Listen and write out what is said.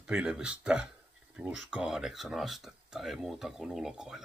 Pilvistä +8 astetta, ei muuta kuin ulkoile.